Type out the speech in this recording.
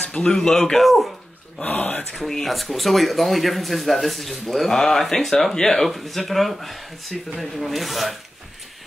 Blue logo. Woo. Oh, that's clean. That's cool. So wait, the only difference is that this is just blue? I think so. Yeah, open, zip it up. Let's see if there's anything on the inside.